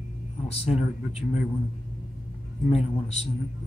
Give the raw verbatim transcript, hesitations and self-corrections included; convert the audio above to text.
I'll center it, but you may want to, you may not want to center it.